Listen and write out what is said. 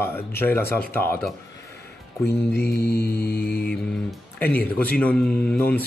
già era saltata, quindi e niente, così non si